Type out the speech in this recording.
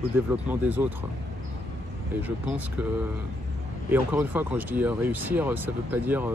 au développement des autres. Et je pense que... Et encore une fois, quand je dis réussir, ça ne veut pas dire